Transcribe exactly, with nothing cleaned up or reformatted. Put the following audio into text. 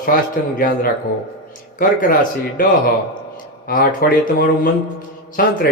સ્વાસ્થ્યનું ધ્યાન રાખો. કર્ક રાશિ ડહ. આ અઠવાડિયે તમારું મન શાંત રહે.